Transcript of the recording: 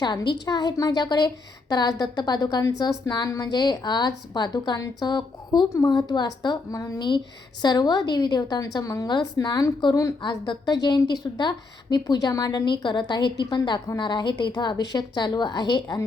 चांदीच्या आहेत माझ्याकडे. तर आज दत्तपादुकांचं स्नान म्हणजे आज पादुकांचं खूप महत्त्व असतं, म्हणून मी सर्व देवी देवतांचं मंगल स्नान करून आज दत्त जयंतीसुद्धा मी पूजा मांडणी करत आहे, ती पण दाखवणार आहे. तर इथं अभिषेक चालू आहे आणि.